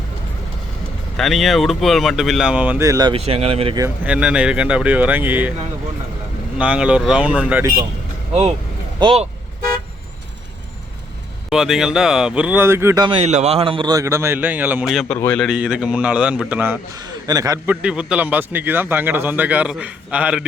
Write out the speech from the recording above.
தனியாக உடுப்புகள் மட்டும் இல்லாமல் வந்து எல்லா விஷயங்களும் இருக்குது. என்னென்ன இருக்குன்னு அப்படியே இறங்கி நாங்கள் ஒரு ரவுண்ட் ஒன்று அடிப்போம். ஓ ஓ பார்த்தீங்கன்னா விடுறதுக்கு இடமே இல்லை, வாகனம் விடுறதுக்கு இடமே இல்லை. எங்களை முனியப்பர் கோயிலடி இதுக்கு முன்னால் தான் விட்டுனா. ஏன்னா கற்பிட்டி புத்தளம் பஸ் நிற்கி தான் தங்கட சொந்தக்கார் ஆறு.